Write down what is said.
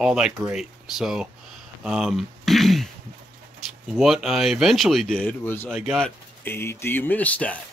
all that great. So what I eventually did was I got a dehumidistat.